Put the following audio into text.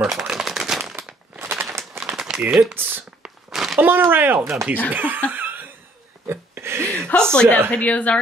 It's a monorail. No, I'm teasing. Hopefully that video's already.